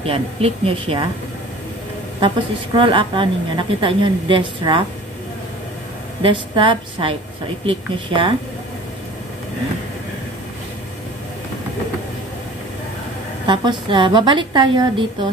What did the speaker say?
Yan, click nyo siya. Tapos, scroll up ninyo. Nakita nyo yung desktop site. So, i-click nyo siya. Tapos, babalik tayo dito.